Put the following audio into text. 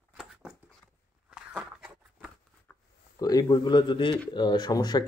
তো এই বইগুলো যদি সমস্যা।